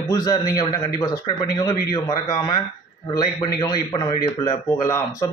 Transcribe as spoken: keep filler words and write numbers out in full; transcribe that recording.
புதுசாக இருந்தீங்க அப்படின்னா கண்டிப்பாக சப்ஸ்கிரைப் பண்ணிக்கோங்க. வீடியோ மறக்காமல் லைக் பண்ணிக்கோங்க. இப்போ நம்ம வீடியோக்குள்ளே போகலாம். ஸோ.